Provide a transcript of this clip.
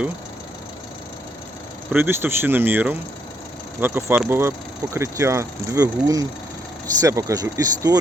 Пройдусь товщиноміром, лакофарбове покриття, двигун, все покажу. Історію.